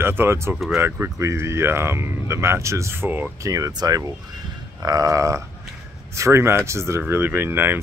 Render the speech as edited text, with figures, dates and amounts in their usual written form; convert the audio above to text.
I thought I'd talk about quickly the matches for King of the Table. Three matches that have really been named.